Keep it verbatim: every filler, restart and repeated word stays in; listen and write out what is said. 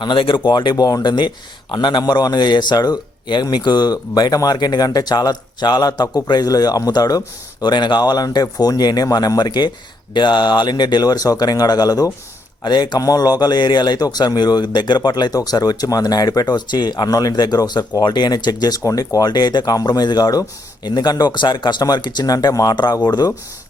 అన్న దగ్గర క్వాలిటీ బాగుంటుంది. అన్న నెంబర్ వన్గా చేస్తాడు. ఏ మీకు బయట మార్కెట్ కంటే చాలా చాలా తక్కువ ప్రైస్లో అమ్ముతాడు. ఎవరైనా కావాలంటే ఫోన్ చేయండి మా నెంబర్కి. All India delivery సౌకర్యం కూడా కలదు. అదే ఖమ్మం లోకల్ ఏరియాలో అయితే ఒకసారి మీరు దగ్గర పట్ల అయితే ఒకసారి వచ్చి మాది నాయుడుపేట వచ్చి అన్నోళ్ళ ఇంటి దగ్గర ఒకసారి క్వాలిటీ అనేది చెక్ చేసుకోండి. క్వాలిటీ అయితే కాంప్రమైజ్ కాడు. ఎందుకంటే ఒకసారి కస్టమర్కి ఇచ్చిందంటే మాట రాకూడదు.